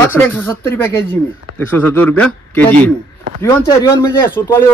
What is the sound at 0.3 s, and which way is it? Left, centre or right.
A man's voice, centre.